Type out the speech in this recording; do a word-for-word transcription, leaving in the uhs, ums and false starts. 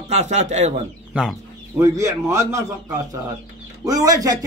فقاسات أيضا. نعم. ويبيع مواد مال فقاسات ويوجهك.